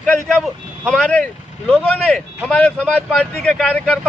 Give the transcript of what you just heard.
कल जब हमारे लोगों ने, हमारे समाज पार्टी के कार्यकर्ता।